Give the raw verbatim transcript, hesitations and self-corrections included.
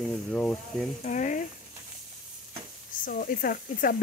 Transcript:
Is roasting. Alright. So it's a it's a.